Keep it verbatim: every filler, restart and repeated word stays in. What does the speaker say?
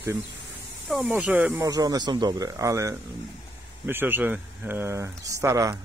Tym, to może, może one są dobre, ale myślę, że stara.